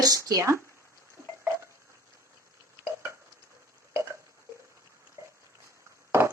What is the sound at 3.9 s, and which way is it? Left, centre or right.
Clock, right.